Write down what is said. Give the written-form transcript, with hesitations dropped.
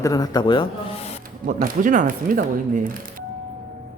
만들어놨다고요? 뭐 나쁘진 않았습니다, 고객님.